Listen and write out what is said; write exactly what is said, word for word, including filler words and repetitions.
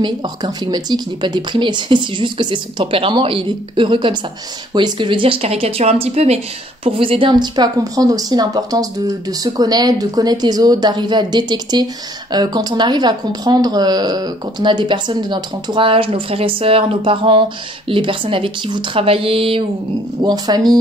Or qu'un flegmatique, il n'est pas déprimé, c'est juste que c'est son tempérament et il est heureux comme ça. Vous voyez ce que je veux dire? Je caricature un petit peu, mais pour vous aider un petit peu à comprendre aussi l'importance de, de se connaître, de connaître les autres, d'arriver à détecter. Euh, quand on arrive à comprendre, euh, quand on a des personnes de notre entourage, nos frères et sœurs, nos parents, les personnes avec qui vous travaillez ou, ou en famille,